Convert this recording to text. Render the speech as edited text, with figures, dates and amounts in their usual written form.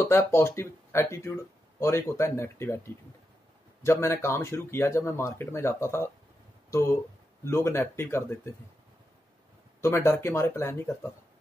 होता है positive attitude और एक होता है नेगेटिव एटीट्यूड। जब मैंने काम शुरू किया, जब मैं मार्केट में जाता था तो लोग नेगेटिव कर देते थे, तो मैं डर के मारे प्लान नहीं करता था।